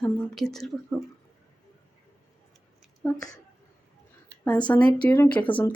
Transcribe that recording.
Tamam, getir bakalım. Bak. Ben sana hep diyorum ki kızım.